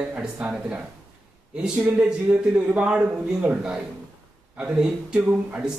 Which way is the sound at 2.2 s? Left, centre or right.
Centre.